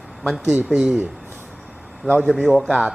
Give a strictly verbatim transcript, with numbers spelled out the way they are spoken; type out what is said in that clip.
มันกี่ปี เราจะมีโอกาส